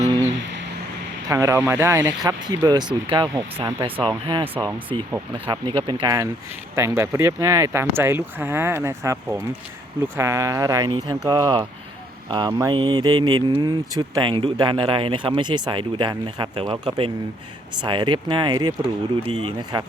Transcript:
ทางเรามาได้นะครับที่เบอร์ 0963825246 นะครับนี่ก็เป็นการแต่งแบบเรียบง่ายตามใจลูกค้านะครับผมลูกค้ารายนี้ท่านก็ ไม่ได้เน้นชุดแต่งดุดันอะไรนะครับ ไม่ใช่สายดุดันนะครับ แต่ว่าก็เป็นสายเรียบง่ายเรียบหรูดูดีนะครับ